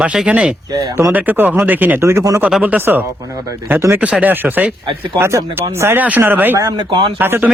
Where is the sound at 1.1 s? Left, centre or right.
Right.